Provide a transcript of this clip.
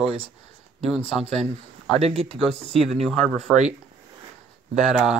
Always doing something. I did get to go see the new Harbor Freight that